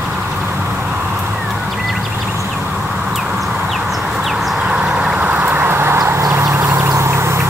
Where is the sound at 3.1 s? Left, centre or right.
Centre.